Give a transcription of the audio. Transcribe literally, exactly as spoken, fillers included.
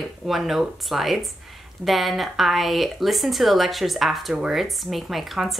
OneNote slides. Then I listen to the lectures afterwards, make my concept.